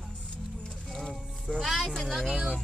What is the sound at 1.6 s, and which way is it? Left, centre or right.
Speech, centre.